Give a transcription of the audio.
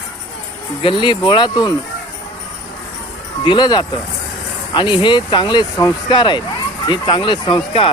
गल्ली बोळातून दिलं जातं आणि हे चांगले संस्कार आहेत. हे चांगले संस्कार.